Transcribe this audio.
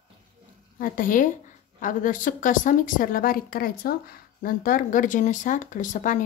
आता हे अगोदर सुक्कं असं मिक्सरला बारीक करायचं, नंतर गरजेनुसार थोडंसं पाणी.